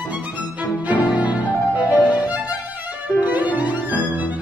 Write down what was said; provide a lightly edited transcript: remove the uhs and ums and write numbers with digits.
(no speech)